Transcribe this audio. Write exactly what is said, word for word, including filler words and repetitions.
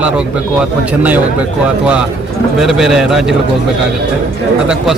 ಹೋಗಬೇಕು ಅಥವಾ ಚೆನ್ನೈ ಹೋಗಬೇಕು ಅಥವಾ ಬೇರೆ ಬೇರೆ ರಾಜ್ಯಗಳಿಗೆ ಹೋಗಬೇಕಾಗುತ್ತೆ. ಅದಕ್ಕೋಸ್ಕರ.